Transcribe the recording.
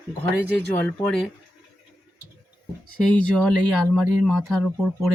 ঘরে যে জল পড়ে সেই জল এই আলমারির মাথার ওপর পড়ে।